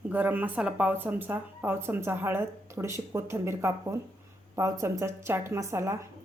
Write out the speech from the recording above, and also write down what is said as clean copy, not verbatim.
गरम मसाला पाव चमचा, पाव चमचा हळद, थोडीशी कोथिंबीर कापून, पाव चमचा चाट मसाला.